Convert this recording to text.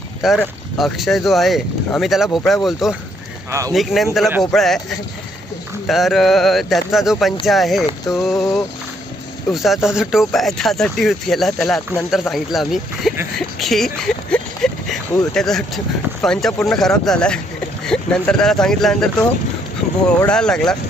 तर अक्षय जो आहे, आम्ही त्याला भोपळा बोलतो, निक नेम त्याला भोपळा आहे. तर त्याचा जो पंचा आहे तो उसाचा जो टोप आहे त्यासाठी यूज केला. त्याला नंतर सांगितलं आम्ही की त्याचा पंचा पूर्ण खराब झाला आहे. नंतर त्याला सांगितल्यानंतर तो ओरडायला लागला.